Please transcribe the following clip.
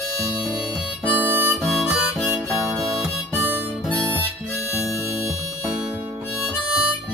(no speech)